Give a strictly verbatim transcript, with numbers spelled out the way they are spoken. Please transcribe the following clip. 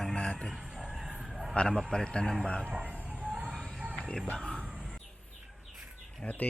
Lang natin para mapalitan ng bago. Diba? Ito.